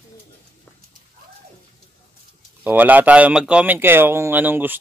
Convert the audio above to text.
So wala tayo, mag-comment kayo kung anong gusto.